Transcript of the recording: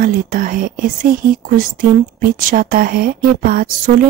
लेता है। ऐसे ही कुछ दिन बीत जाता है। के बाद सोलेन।